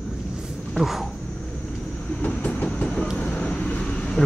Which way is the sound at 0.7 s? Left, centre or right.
Centre.